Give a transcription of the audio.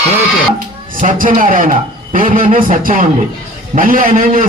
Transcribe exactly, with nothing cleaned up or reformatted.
Okay, Satyanarayana పేరులోనే సత్యం ఉంది. మళ్ళీ ఆయన ఏం చేశారు?